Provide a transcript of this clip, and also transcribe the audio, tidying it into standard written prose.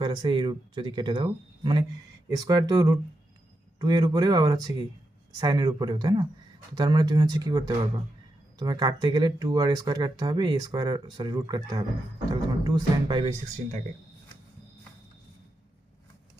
আছে, এই রুট যদি কেটে দাও, মানে স্কোয়ার তো রুট টু এর উপরেও, আবার হচ্ছে কি সাইনের উপরেও, তাই না? তো তার মানে তুমি হচ্ছে কী করতে পারবা? তোমার কাটতে গেলে টু আর স্কোয়ার কাটতে হবে, এই square, sorry, root কাটতে হবে। তাহলে তোমার two sine pi by 16 থাকে।